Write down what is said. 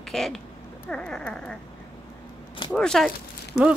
Kid. Where's that? Move.